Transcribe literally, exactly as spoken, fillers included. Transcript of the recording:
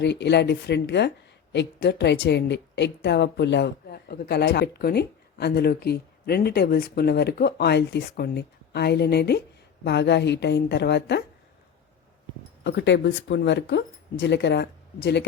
ఇలా డిఫరెంట్గా ఎగ్తో ట్రై చేయండి. ఎగ్ తావా పులావ్. ఒక కళాయి పెట్టుకొని అందులోకి రెండు టేబుల్ స్పూన్ల వరకు ఆయిల్ తీసుకోండి. ఆయిల్ అనేది బాగా హీట్ అయిన తర్వాత ఒక టేబుల్ స్పూన్ వరకు జీలకర్ర జీలకర్ర.